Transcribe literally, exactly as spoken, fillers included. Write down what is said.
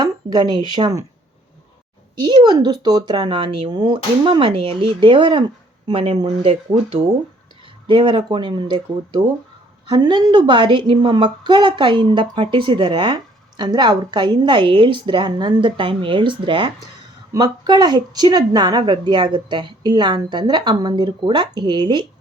ಗಣೇಶಂ. ಈ ಒಂದು ಸ್ತೋತ್ರನ ನೀವು ನಿಮ್ಮ ಮನೆಯಲ್ಲಿ ದೇವರ ಮನೆ ಮುಂದೆ ಕೂತು, ದೇವರ ಕೋಣೆ ಮುಂದೆ ಕೂತು ಹನ್ನೊಂದು ಬಾರಿ ನಿಮ್ಮ ಮಕ್ಕಳ ಕೈಯಿಂದ ಪಠಿಸಿದರೆ, ಅಂದರೆ ಅವ್ರ ಕೈಯಿಂದ ಏಳಿಸಿದ್ರೆ, ಹನ್ನೊಂದು ಟೈಮ್ ಏಳಿಸಿದ್ರೆ ಮಕ್ಕಳ ಹೆಚ್ಚಿನ ಜ್ಞಾನ ವೃದ್ಧಿಯಾಗುತ್ತೆ. ಇಲ್ಲ ಅಂತಂದರೆ ಅಮ್ಮಂದಿರು ಕೂಡ ಹೇಳಿ.